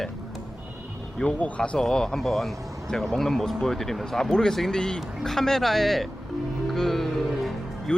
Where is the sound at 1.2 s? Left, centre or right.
Centre.